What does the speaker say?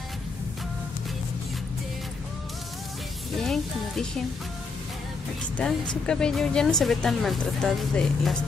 Bien, como dije, aquí está su cabello, ya no se ve tan maltratado de las